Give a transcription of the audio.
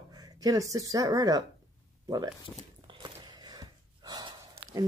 Kenna stitched that right up. Love it. And